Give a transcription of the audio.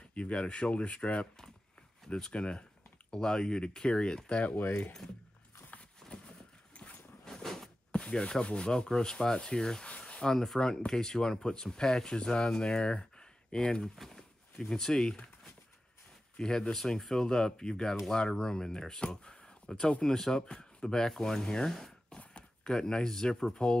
You've got a shoulder strap that's going to allow you to carry it that way. You got a couple of Velcro spots here on the front in case you want to put some patches on there. And you can see, if you had this thing filled up, you've got a lot of room in there. So let's open this up, the back one here. Got nice zipper pull.